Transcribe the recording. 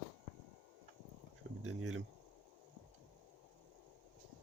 Şöyle bir deneyelim.